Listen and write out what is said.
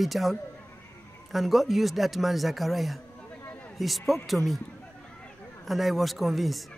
Town, and God used that man Zachariah. He spoke to me, and I was convinced.